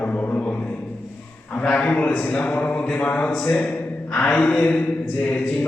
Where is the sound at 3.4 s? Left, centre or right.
Left.